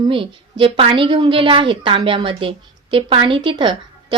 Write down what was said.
तुम्ही जे पाणी घेऊन गेले आहेत तांब्यामध्ये, ते पाणी तिथं त्या